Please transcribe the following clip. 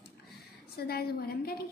So that is what I'm getting.